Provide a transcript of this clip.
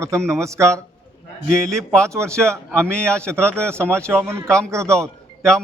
प्रथम नमस्कार. गेली 5 वर्ष आम्ही या क्षेत्रात समाजसेवा म्हणून काम करत आहोत. त्या.